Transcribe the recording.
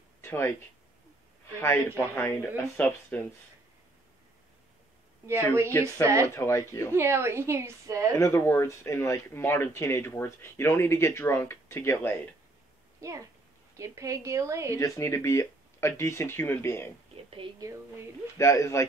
To, like, hide behind a substance to get someone to like you. Yeah, what you said. In other words, in, like, modern teenage words, you don't need to get drunk to get laid. Yeah. Get paid, get laid. You just need to be a decent human being. Get paid, get laid. That is, like,